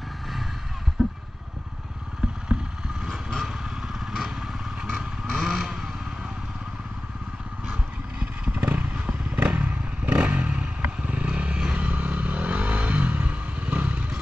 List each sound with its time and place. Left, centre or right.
1.0 s vehicle: centre
3.4 s motorcycle: centre
4.9 s vehicle: centre
7.6 s vehicle: right
9.3 s motorcycle: right
10.1 s vehicle: right
11.8 s motorcycle: right